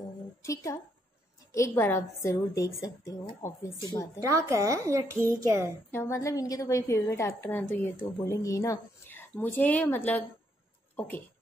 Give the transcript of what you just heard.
ठीक ठाक, एक बार आप ज़रूर देख सकते हो, ऑब्वियस सी बात है। ठीक ठाक है या ठीक है? मतलब इनके तो भाई फेवरेट एक्टर हैं तो ये तो बोलेंगे ही ना। मुझे मतलब ओके।